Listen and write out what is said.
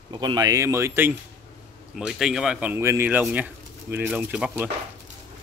Một con máy mới tinh, mới tinh các bạn, còn nguyên ni lông nhé, nguyên ni lông chưa bóc luôn.